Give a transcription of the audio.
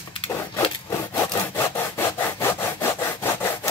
(no speech)